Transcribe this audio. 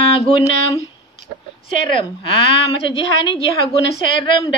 Guna serum. Ha, macam Jiha ni, Jiha guna serum.